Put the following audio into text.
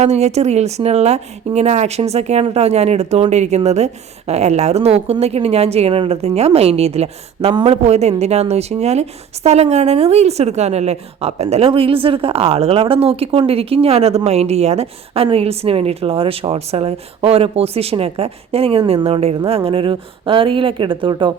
എന്ന് വിചാരിച്ച് റീൽസിനുള്ള ഇങ്ങനെ ആക്ഷൻസൊക്കെയാണ് കേട്ടോ ഞാൻ എടുത്തുകൊണ്ടിരിക്കുന്നത്. എല്ലാവരും നോക്കുന്നൊക്കെയാണ് ഞാൻ ചെയ്യണത്. ഞാൻ മൈൻഡ് ചെയ്തില്ല. നമ്മൾ പോയത് എന്തിനാണെന്ന് വെച്ച് കഴിഞ്ഞാൽ സ്ഥലം കാണാനും റീൽസ് എടുക്കാനല്ലേ. അപ്പം എന്തായാലും റീൽസ് എടുക്കുക, ആളുകൾ അവിടെ നോക്കിക്കൊണ്ടിരിക്കും. ഞാനത് മൈൻഡ് ചെയ്യാതെ ആ റീൽസിന് വേണ്ടിയിട്ടുള്ള ഓരോ ഷോർട്സുകൾ, ഓരോ പൊസിഷനൊക്കെ ഞാനിങ്ങനെ നിന്നുകൊണ്ടിരുന്നു. അങ്ങനെ ഒരു റീലൊക്കെ എടുത്തു കേട്ടോ.